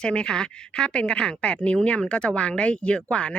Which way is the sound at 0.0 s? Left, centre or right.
Centre.